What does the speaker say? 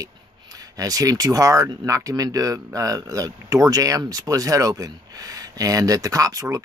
Has hit him too hard, knocked him into a door jamb, split his head open. And that the cops were looking.